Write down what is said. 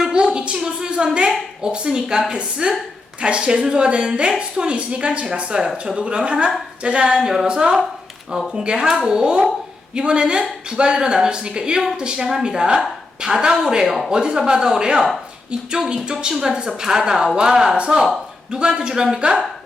이 친구 순서인데 없으니까 패스. 다시 제 순서가 되는데 stone이 있으니까 제가 써요. 저도 그럼 하나 짜잔 열어서 공개하고 이번에는 두 갈래로 나눴으니까 1번부터 실행합니다. 받아오래요. 어디서 받아오래요? 이쪽 이쪽 친구한테서 받아와서 누구한테 주랍니까?